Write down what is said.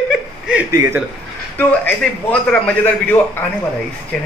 ठीक है चलो, तो ऐसे बहुत सारा मजेदार वीडियो आने वाला है इस चैनल।